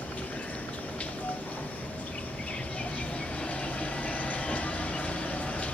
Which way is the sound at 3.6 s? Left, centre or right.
Left.